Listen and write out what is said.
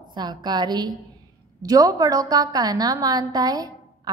शाकाहारी। जो बड़ों का कहना मानता है।